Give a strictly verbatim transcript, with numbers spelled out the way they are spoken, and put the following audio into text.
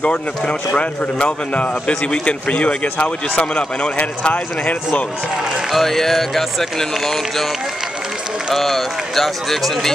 Gordon of Kenosha Bradford, and Melvin, uh, a busy weekend for you, I guess. How would you sum it up? I know it had its highs and it had its lows. Oh, uh, yeah, got second in the long jump. Uh, Josh Dixon beat